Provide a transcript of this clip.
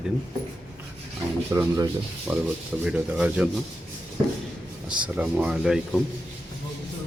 দিন। আমন্ত্রণ রইল পরবর্তী ভিডিও দেওয়ার জন্য। আসসালামু আলাইকুম।